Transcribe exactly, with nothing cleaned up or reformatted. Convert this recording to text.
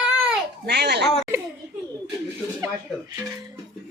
नाही मला. Master.